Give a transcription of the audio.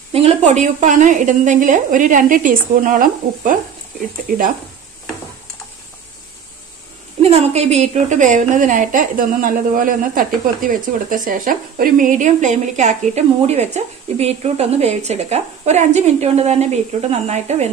നിങ്ങൾ പൊടിയുപ്പാണ് ഇടുന്നതെങ്കിൽ ഒരു 2 ടീസ്പൂണോളം ഉപ്പ് ഇടാം. ഇനി നമുക്ക് ഈ ബീറ്റ്റൂട്ട് വേവുന്നതിനായിട്ട് ഇതൊന്ന് നല്ലതുപോലെ ഒന്ന് തട്ടിപ്പൊത്തി വെച്ച് കൊടുത്ത ശേഷം ഒരു മീഡിയം ഫ്ലെയിമിലേക്ക് ആക്കിയിട്ട് മൂടി വെച്ച് ഈ ബീറ്റ്റൂട്ട് ഒന്ന് വേവിച്ചെടുക്കാം. ഒരു 5 മിനിറ്റ് കൊണ്ട് തന്നെ ബീറ്റ്റൂട്ട് നന്നായിട്ട്